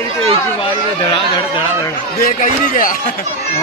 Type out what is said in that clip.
तो एक ही बार में धड़ा धड़ धड़ा धड़। देखा ही नहीं गया।